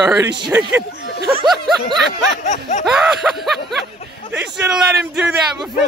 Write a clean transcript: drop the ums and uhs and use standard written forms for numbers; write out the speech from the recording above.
Already shaking. They should have let him do that before.